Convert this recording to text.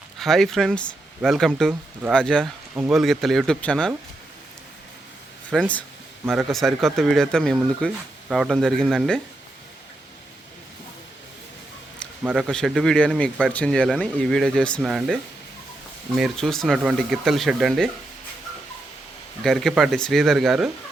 Hi friends, welcome to Raja Ongole గిత్తల YouTube channel. Friends, మరొక సరికొత్త వీడియోతో మీ ముందుకు రావడం జరిగిందండి. మరొక షెడ్ వీడియోని మీకు పరిచయం చేయాలని ఈ వీడియో చేస్తున్నా అండి. మీరు చూస్తున్నటువంటి గిత్తల షెడ్ అండి. గరికపాటి శ్రీధర్ గారు.